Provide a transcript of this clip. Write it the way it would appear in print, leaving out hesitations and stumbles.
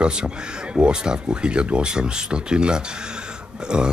Sam u ostavku 1800.